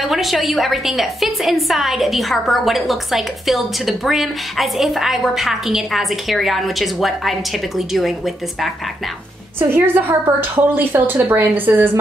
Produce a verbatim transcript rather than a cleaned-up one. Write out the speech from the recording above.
I wanna show you everything that fits inside the Harper, what it looks like filled to the brim, as if I were packing it as a carry-on, which is what I'm typically doing with this backpack now. So here's the Harper totally filled to the brim. This is as